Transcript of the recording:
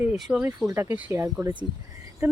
এসেও আমি ফুলটাকে শেয়ার করেছি।